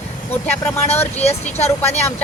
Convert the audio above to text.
मोठ्या प्रमाणावर GSTच्या रूपाने आमच्या.